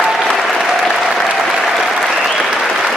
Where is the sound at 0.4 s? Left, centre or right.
Centre.